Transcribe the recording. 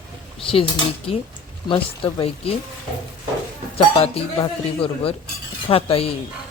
शिजली की मस्तपैकी चपाती भाकरीबरोबर खाता येईल.